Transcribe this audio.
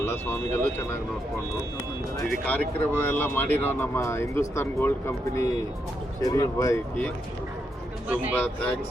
ಎಲ್ಲ ಸ್ವಾಮಿಗಳು ಚೆನ್ನಾಗಿ ನೋಡಿಕೊಂಡ್ರು. ಇದು ಕಾರ್ಯಕ್ರಮ ಎಲ್ಲ ಮಾಡಿರೋ ನಮ್ಮ ಹಿಂದೂಸ್ತಾನ್ ಗೋಲ್ಡ್ ಕಂಪನಿ ಶರೀಫ್ ಬಾಯ್ಕಿ ತುಂಬ thanks.